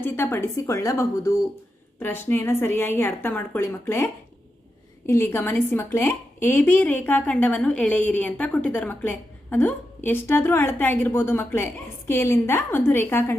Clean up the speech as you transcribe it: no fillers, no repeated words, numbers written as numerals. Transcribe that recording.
ಖಚಿತಪಡಿಸಿಕೊಳ್ಳಬಹುದು? ಪ್ರಶ್ನೆಯನ್ನು ಸರಿಯಾಗಿ ಅರ್ಥ ಮಾಡ್ಕೊಳ್ಳಿ ಮಕ್ಕಳೇ. ಇಲ್ಲಿ ಗಮನಿಸಿ ಮಕ್ಕಳೇ, AB ರೇಖಾಖಂಡವನ್ನು ಎಳೆಯಿರಿ ಅಂತ ಕೊಟ್ಟಿದ್ದಾರೆ ಮಕ್ಕಳೇ. ಅದು ಎಷ್ಟಾದರೂ ಅಳತೆ ಆಗಿರ್ಬೋದು ಮಕ್ಕಳೇ. ಸ್ಕೇಲಿಂದ ಒಂದು ರೇಖಾಖಂಡ.